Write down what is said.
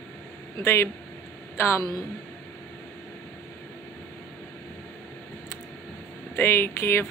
They gave